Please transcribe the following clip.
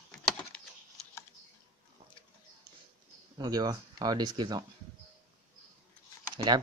ஓகேவா? Hard disk இதுதான்.